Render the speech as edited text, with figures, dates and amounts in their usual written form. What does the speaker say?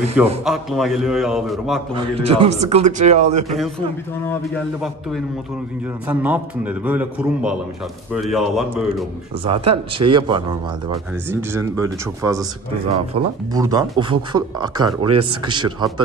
Yok. Aklıma geliyor yağlıyorum. Aklıma geliyor Canım yağlıyorum. sıkıldıkça yağlıyorum. En son bir tane abi geldi baktı benim motorun zincirine. Sen ne yaptın dedi. Böyle kurum bağlamış artık. Böyle yağlar böyle olmuş. Zaten şey yapar normalde bak, hani zincirin böyle çok fazla sıktığın zaman falan buradan ufak ufak akar, oraya sıkışır. Hatta